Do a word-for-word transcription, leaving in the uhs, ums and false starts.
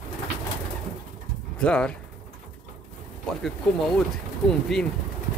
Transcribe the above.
Dar, parcă cum aud, cum vin,